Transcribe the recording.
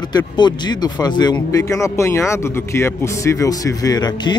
Ter podido fazer um pequeno apanhado do que é possível se ver aqui.